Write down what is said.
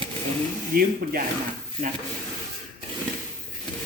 ผมยืมคุณยายมานะ